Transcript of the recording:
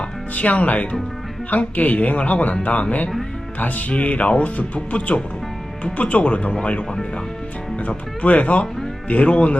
치앙라이도 함께 여행을 하고 난 다음에 다시 라오스 북부 쪽으로 넘어가려고 합니다. 그래서 북부에서 내려오는